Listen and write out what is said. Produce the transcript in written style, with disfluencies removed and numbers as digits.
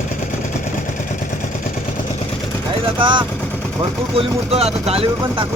काही आता भरपूर कोली मुरतो. आता जाले पण टाकू.